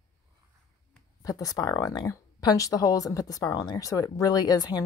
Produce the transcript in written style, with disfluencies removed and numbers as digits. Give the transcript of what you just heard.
Put the spiral in there. Punch the holes and put the spiral in there. So it really is hand